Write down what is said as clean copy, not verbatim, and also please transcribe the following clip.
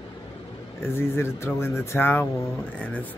It's easy to throw in the towel, and it's